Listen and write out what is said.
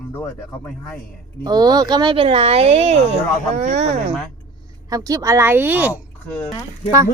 ด้วยแต่เขาไม่ให้ไงนี่ เออ ก็ไม่เป็นไร เดี๋ยวเราทำคลิปกันเลยไหม ทำคลิปอะไร อ้าวคือ ไป